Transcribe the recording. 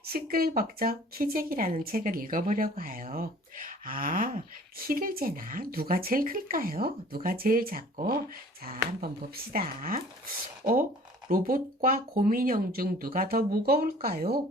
시끌벅적 키재기라는 책을 읽어보려고 해요. 아, 키를 재나? 누가 제일 클까요? 누가 제일 작고? 자, 한번 봅시다. 어? 로봇과 곰인형 중 누가 더 무거울까요?